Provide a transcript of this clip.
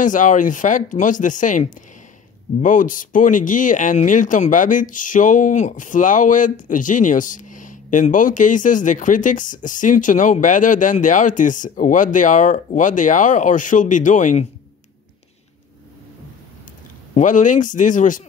Are in fact much the same. Both Spoonie Gee and Milton Babbitt show flawed genius. In both cases, the critics seem to know better than the artists what they are or should be doing. What links these